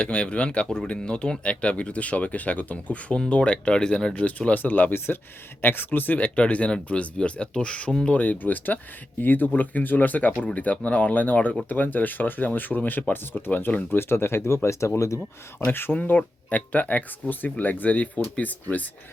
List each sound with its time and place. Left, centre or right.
0.0 s speech: left
4.1 s speech: left
6.1 s speech: left
8.1 s speech: left
15.7 s speech: left
16.0 s speech: left